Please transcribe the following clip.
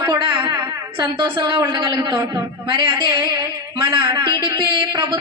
కూడా సంతోషంగా ఉండగలుగుతాం. మరి అదే మన టీడీపీ ప్రభుత్వం.